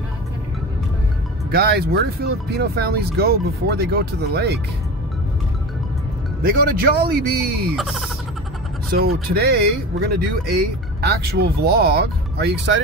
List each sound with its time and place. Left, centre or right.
1.5 s speech: right
6.6 s speech: right
7.7 s speech: centre
8.9 s speech: right